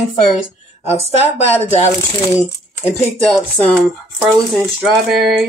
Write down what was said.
First, I've stopped by the Dollar Tree and picked up some frozen strawberries.